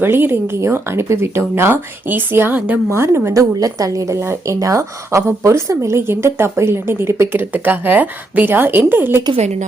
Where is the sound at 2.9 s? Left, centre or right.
Right.